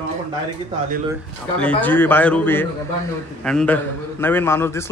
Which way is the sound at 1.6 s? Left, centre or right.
Centre.